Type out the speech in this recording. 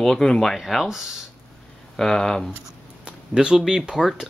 Welcome to my house. This will be part